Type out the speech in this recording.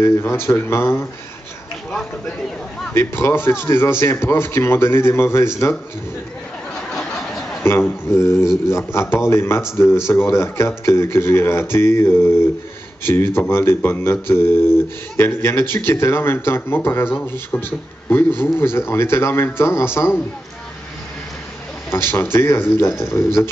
Éventuellement. Des profs, y a-tu des anciens profs qui m'ont donné des mauvaises notes? Non, à part les maths de secondaire 4 que j'ai raté, j'ai eu pas mal des bonnes notes. Y en a-tu qui étaient là en même temps que moi, par hasard, juste comme ça? Oui, vous, on était là en même temps, ensemble? Enchanté. Vous êtes